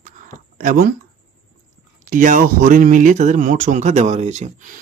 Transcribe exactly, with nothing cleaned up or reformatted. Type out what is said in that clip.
এবং টিয়া ও হরিণ মিলিয়ে তাদের মোট সংখ্যা দেওয়া রয়েছে।